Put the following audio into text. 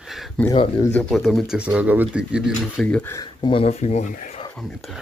Me heart nearly jump out of my chest, I got me think he nearly fling it. The man a fling one knife off of me.